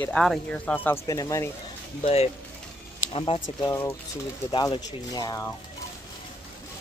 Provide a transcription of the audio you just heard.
Get out of here so I stop spending money. But I'm about to go to the Dollar Tree now.